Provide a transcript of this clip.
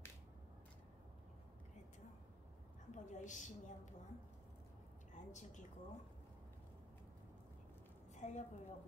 그래도 한번 열심히 한번 안 죽이고 살려보려고.